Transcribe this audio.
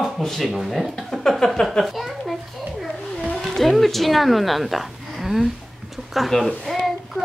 欲しいのね。全部チナノなんだ。うん、そっか。